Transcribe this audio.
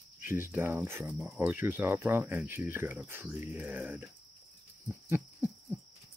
She's down from Oshu's Opera, and she's got a free ad.